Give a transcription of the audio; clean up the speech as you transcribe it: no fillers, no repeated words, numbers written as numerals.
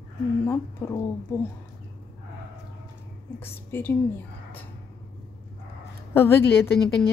На пробу. Эксперимент. Выглядят они, конечно,